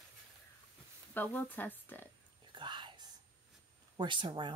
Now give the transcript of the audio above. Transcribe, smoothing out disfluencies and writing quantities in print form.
But we'll test it. You guys, we're surrounded.